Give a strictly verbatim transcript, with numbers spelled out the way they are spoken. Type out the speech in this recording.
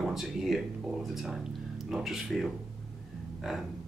Want to hear all of the time, not just feel. Um,